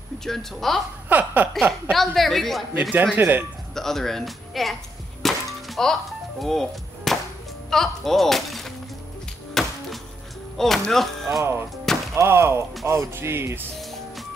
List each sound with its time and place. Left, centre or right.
0.2 s speech: centre
1.0 s a sound: right
1.5 s speech: centre
3.2 s a sound: right
3.7 s speech: centre
5.2 s music: centre
7.7 s speech: centre
9.5 s music: centre
10.6 s speech: centre
12.2 s music: right
13.7 s music: centre